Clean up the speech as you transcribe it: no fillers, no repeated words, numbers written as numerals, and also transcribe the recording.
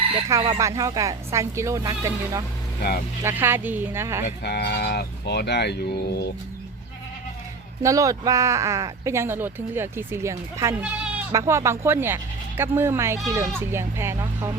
เดี๋ยวข่าวว่าบ้านเฮาก็สั่งกิโลนักกันอยู่เนาะ ครับ ราคาดีนะคะ ราคาพอได้อยู่ นโรดว่าเป็นหยังนโรดถึงเลือกที่สิเลี้ยงพันธุ์บางเพราะว่าบางคนเนี่ยกับมือใหม่ที่เริ่มสิเลี้ยงแพะเนาะเขา